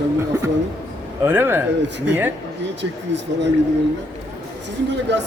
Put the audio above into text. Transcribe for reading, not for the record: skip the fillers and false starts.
Afra Hanım. Öyle mi? Evet. Niye? Niye çektiniz falan gibilerinden. Sizin böyle gazete